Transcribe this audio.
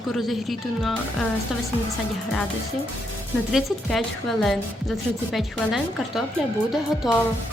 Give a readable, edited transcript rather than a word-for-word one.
Розігріту на 180 градусів на 35 хвилин. За 35 хвилин картопля буде готова.